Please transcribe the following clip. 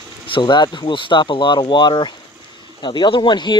So that will stop a lot of water. Now the other one here.